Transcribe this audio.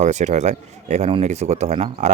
Set হয়ে যায়, এখানে অন্য কিছু করতে হয় না। আর।